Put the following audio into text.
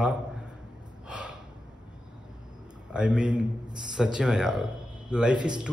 I mean सच्ची में यार, life is to.